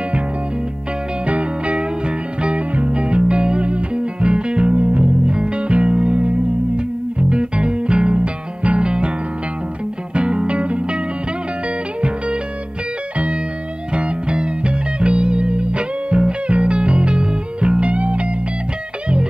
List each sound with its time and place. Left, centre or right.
1.2 s music: right
10.1 s music: right
13.9 s music: right